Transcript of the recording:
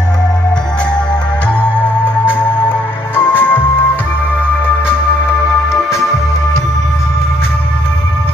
(no speech)